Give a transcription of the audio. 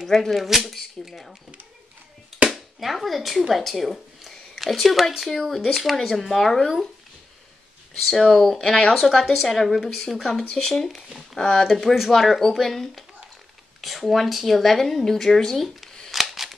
Regular Rubik's Cube now. Now for the 2x2. A 2x2, this one is a Maru. So, and I also got this at a Rubik's Cube competition, the Bridgewater Open 2011, New Jersey.